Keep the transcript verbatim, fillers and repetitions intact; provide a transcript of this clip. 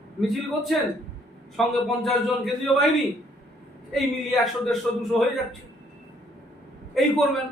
মিছিল করছেন, সঙ্গে পঞ্চাশ জন কেন্দ্রীয় বাহিনী, এই মিলিয়ে একশো দেড়শো দুশো হয়ে যাচ্ছে। এই করবেন।